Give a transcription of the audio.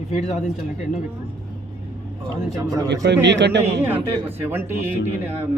Feet సాధించాలంటే ఎన్నో వ్యక్తులు సాధించాలి. ఇప్పుడు మీకంటే అంటే 70, 80.